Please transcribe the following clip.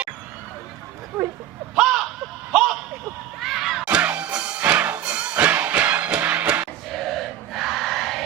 5 6